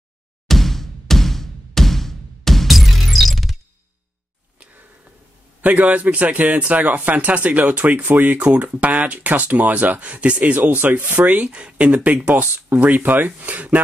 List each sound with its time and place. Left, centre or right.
0.5 s a sound: centre
5.6 s a man's voice: right
11.4 s a man's voice: right